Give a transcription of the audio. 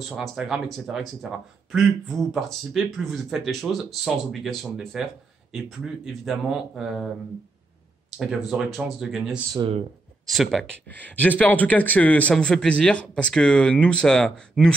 Sur Instagram, etc., etc. Plus vous participez, plus vous faites les choses sans obligation de les faire, et plus évidemment, eh bien, vous aurez de chance de gagner ce pack. J'espère en tout cas que ça vous fait plaisir, parce que nous, ça nous